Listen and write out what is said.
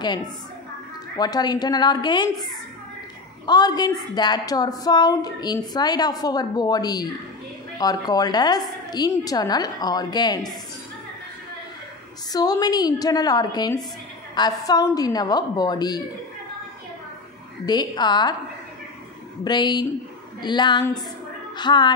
Organs. What are internal organs? Organs that are found inside of our body are called as internal organs. So many internal organs are found in our body. They are brain, lungs, heart.